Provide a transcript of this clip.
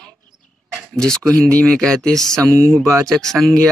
जिसको हिंदी में कहते हैं समूहवाचक संज्ञा।